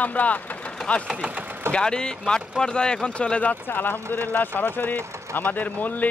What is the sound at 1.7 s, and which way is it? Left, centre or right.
Speech, centre.